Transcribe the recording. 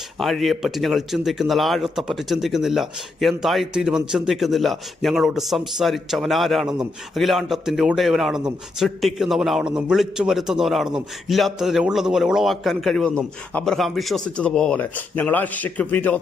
ആഴിയെപ്പറ്റി ഞങ്ങൾ ചിന്തിക്കുന്നില്ല, ആഴത്തെപ്പറ്റി ചിന്തിക്കുന്നില്ല, എന്തായിത്തീരുമെന്ന് ചിന്തിക്കുന്നില്ല. ഞങ്ങളോട് സംസാരിച്ചവനാരാണെന്നും അഖിലാണ്ടത്തിന്റെ ഉടയവനാണെന്നും സൃഷ്ടിക്കുന്നവനാണെന്നും വിളിച്ചു വരുത്തുന്നവനാണെന്നും ഇല്ലാത്തതിനെ ഉള്ളതുപോലെ ഉളവാക്കാൻ കഴിയുമെന്നും അബ്രഹാം വിശ്വസിച്ചതുപോലെ ഞങ്ങൾ ആശയ്ക്ക്.